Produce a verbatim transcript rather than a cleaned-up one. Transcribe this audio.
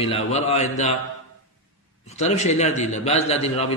Əvvəl ayında müxtəlif şeylər deyirlər. Bəziləri deyir Rabiul.